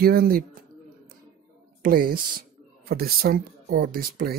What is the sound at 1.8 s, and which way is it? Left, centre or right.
Speech, right.